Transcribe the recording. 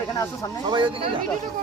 সবাই ওদিকে।